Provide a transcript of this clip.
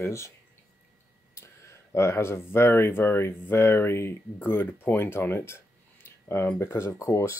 It has a very, very, very good point on it, because of course